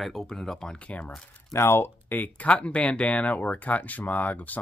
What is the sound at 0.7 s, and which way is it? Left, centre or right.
Speech, left.